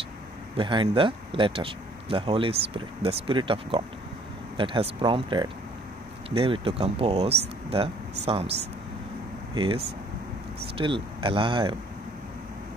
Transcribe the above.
Behind the letter, the Holy Spirit, the Spirit of God that has prompted David to compose the Psalms, is still alive.